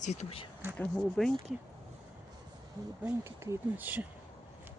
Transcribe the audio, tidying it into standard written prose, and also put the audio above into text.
Цвітуть. Там голубенькі. Голубенькі квітнуть ще.